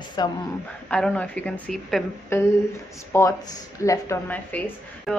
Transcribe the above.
Some, I don't know if you can see, pimple spots left on my face.